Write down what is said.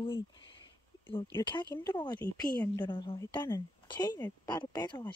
이거 이렇게 하기 힘들어가지고 입히기가 힘들어서 일단은 체인을 따로 빼서.